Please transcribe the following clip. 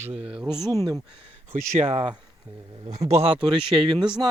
Розумним, хоча багато речей він не знає.